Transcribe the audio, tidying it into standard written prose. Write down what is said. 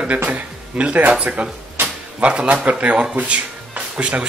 देते हैं, मिलते हैं आपसे कल, वार्तालाप करते हैं और कुछ ना कुछ।